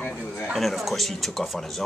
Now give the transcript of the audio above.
And then, of course, he took off on his own.